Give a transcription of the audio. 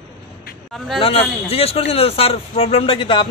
আমরা না, না, জিজ্ঞেস করছি না স্যার, প্রবলেমটা কি তা?